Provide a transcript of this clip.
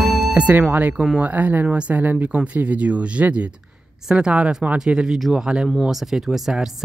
السلام عليكم واهلا وسهلا بكم في فيديو جديد. سنتعرف معا في هذا الفيديو على مواصفات وسعر.